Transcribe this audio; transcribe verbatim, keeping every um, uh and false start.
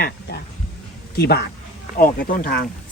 จ้ะ กี่บาทออกจากต้นทาง